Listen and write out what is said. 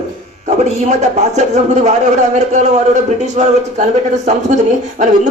కాబట్టి ఈ మధ్య పాశ్చాత్య సంస్కృతి వాడు కూడా అమెరికాలో వాడు కూడా బ్రిటిష్ వాడు వచ్చి కనిపెట్టిన సంస్కృతిని మనం ఎందుకు